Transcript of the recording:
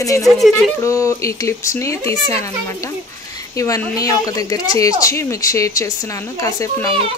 నేను ఇప్పుడు ఈ క్లిప్స్ని తీసాను అనమాట. ఇవన్నీ ఒక దగ్గర చేర్చి మీకు షేర్ చేస్తున్నాను. కాసేపు నవ్వు.